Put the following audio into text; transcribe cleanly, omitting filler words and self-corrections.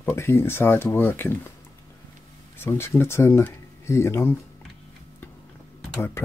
But the heating side's working. So I'm just going to turn the heating on by